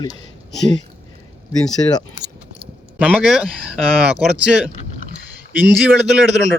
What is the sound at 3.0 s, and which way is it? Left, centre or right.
Speech, centre.